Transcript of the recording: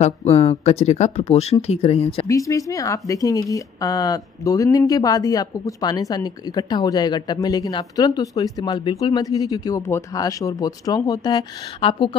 कचरे का प्रपोर्शन ठीक रहे। बीच बीच में आप देखेंगे कि 2-3 दिन के बाद ही आपको कुछ पानी सा इकट्ठा हो जाएगा टब में, लेकिन आप तुरंत उसको इस्तेमाल बिल्कुल मत कीजिए क्योंकि वो बहुत हार्श और बहुत स्ट्रॉन्ग होता है। आपको।